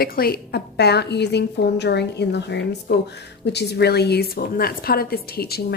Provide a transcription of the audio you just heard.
About using form drawing in the homeschool, which is really useful, and that's part of this teaching.